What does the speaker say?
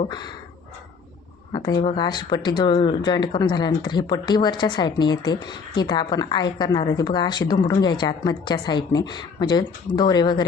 आता हे बघा, अशी पट्टी जॉईंट करून झाल्यानंतर ही पट्टी वरच्या साईडने येते. इथं आपण आय करणार होती. बघा, अशी दुमडून घ्यायची आतमधच्या साईडने, म्हणजे दोरे वगैरे.